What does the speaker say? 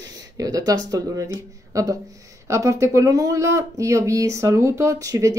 Io detesto il lunedì. Vabbè, a parte quello nulla, io vi saluto, ci vediamo.